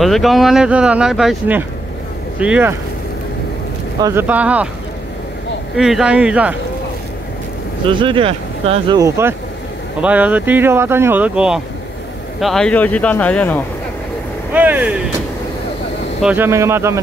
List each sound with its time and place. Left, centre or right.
0.0 s speech: centre
4.0 s speech: centre
5.8 s speech: centre
7.9 s speech: right; by 13.7 s centre
14.5 s artillery fire: centre
16.2 s speech: centre